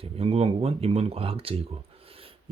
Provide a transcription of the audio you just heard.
연구 방법은 인문과학적이고.